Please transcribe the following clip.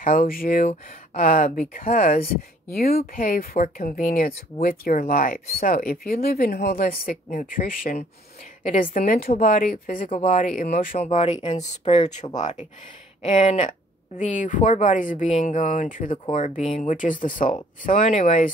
Tells you because you pay for convenience with your life. So if you live in holistic nutrition, it is the mental body, physical body, emotional body, and spiritual body. And the four bodies of being go into the core of being, which is the soul. So anyways,